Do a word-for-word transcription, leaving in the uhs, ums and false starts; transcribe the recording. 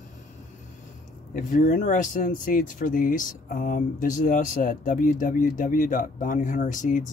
If you're interested in seeds for these, um, visit us at w w w dot bounty hunter seeds.